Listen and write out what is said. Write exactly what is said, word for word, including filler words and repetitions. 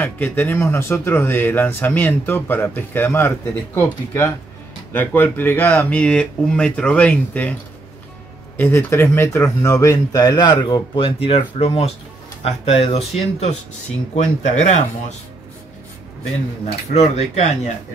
Que tenemos nosotros de lanzamiento para pesca de mar telescópica, la cual plegada mide un metro veinte, es de tres metros noventa de largo, pueden tirar plomos hasta de doscientos cincuenta gramos. Ven una flor de caña.